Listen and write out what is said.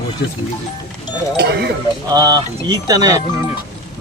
ಈಗ ತಾನೇ.